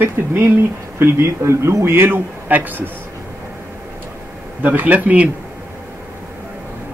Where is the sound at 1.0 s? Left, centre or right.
Right.